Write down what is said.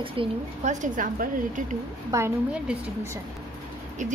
Explain you first example related to binomial distribution. If